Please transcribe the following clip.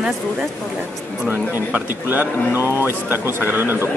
Dudas por la Bueno, en particular no está consagrado en el documento.